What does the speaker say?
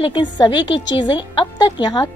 लेकिन सभी की चीजें अब तक यहाँ।